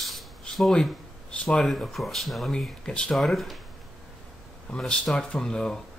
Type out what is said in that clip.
Slowly slide it across. Now let me get started. I'm going to start from the